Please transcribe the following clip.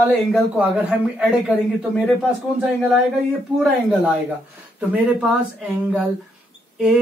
वाले एंगल को अगर हम ऐड करेंगे तो मेरे पास कौन सा एंगल आएगा, ये पूरा एंगल आएगा। तो मेरे पास एंगल।